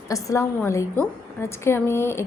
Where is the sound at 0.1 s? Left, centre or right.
Centre.